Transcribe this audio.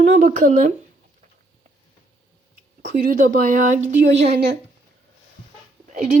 Buna bakalım. Kuyruğu da bayağı gidiyor yani. Elini